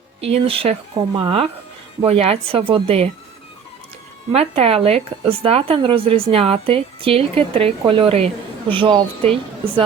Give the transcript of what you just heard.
Інших комах бояться води. Метелик здатен розрізняти тільки три кольори: жовтий,